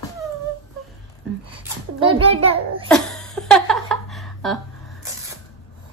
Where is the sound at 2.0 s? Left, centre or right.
Centre.